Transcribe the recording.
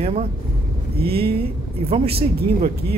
E vamos seguindo aqui.